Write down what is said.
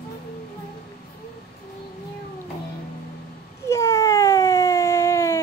Yay!